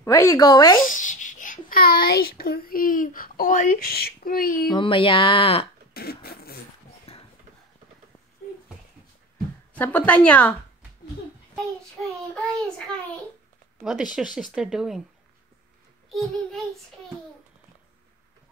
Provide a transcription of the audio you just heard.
Where you going? Ice cream. Ice cream. Mamaya. Saan punta niyo? Ice cream. Ice cream. What is your sister doing? Eating ice cream.